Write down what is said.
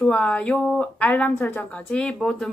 좋아요, 알람 설정까지 모두.